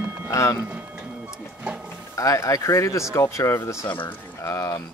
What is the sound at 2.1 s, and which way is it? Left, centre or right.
Speech, left.